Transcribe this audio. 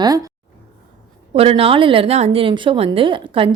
ஒரு 4லேருந்து 5 நிமிஷம் வந்து கஞ்சி.